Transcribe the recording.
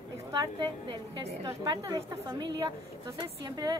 Es parte del ejército, es parte de esta familia, entonces siempre.